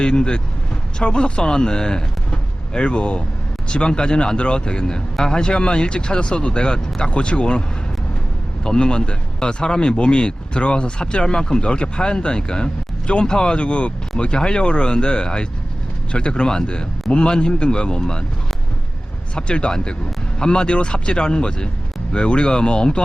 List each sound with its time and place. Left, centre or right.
0.0 s speech: left
8.6 s speech: left
19.4 s speech: left